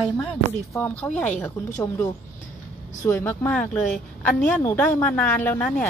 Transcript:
มากดูดิฟอร์มเขาใหญ่ค่ะคุณผู้ชมดู สวยมากๆเลย อันเนี้ยหนูได้มานานแล้วนะเนี่ย